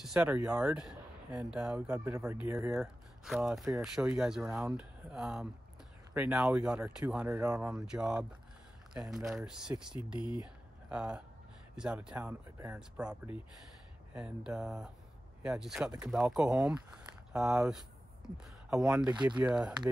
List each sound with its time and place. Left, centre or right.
0.0 s speech: centre